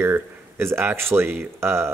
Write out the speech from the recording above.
Here is actually